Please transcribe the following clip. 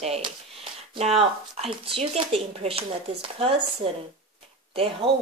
Day. Now, I do get the impression that this person, their whole